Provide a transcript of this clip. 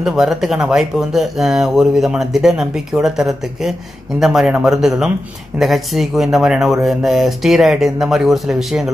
வர்றதுக்கான வாய்ப்பு வந்து ஒரு விதமான திட நம்பிக்கையோடு தரத்துக்கு இந்த மாதிரியான மருந்துகளும், இந்த ஹெச்சிக்கு இந்த மாதிரியான ஒரு இந்த ஸ்டீராய்டு இந்த மாதிரி ஒரு சில விஷயங்களும்.